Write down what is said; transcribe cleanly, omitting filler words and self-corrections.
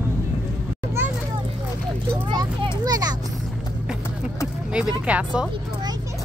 Maybe the castle.